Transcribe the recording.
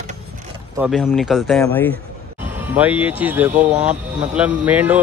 तो अभी हम निकलते हैं भाई। भाई ये चीज़ देखो, वहाँ मतलब मेन।